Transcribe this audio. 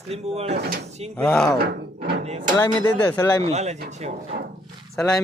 લીંબુ વાળા સિંગ. વાવ, સલામી દઈ દે, સલામી. બાલાજી સેવ. સલામી.